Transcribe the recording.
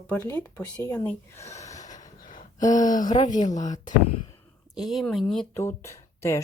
Перліт посіяний гравілат. І мені тут теж.